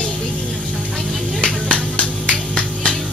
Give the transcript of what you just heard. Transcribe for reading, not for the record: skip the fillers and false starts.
Pwede lang siya. Ay, kinder pa.